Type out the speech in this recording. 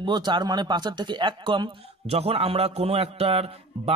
4 মানে 5-এর থেকে 1 কম। যখন আমরা কোনো একটার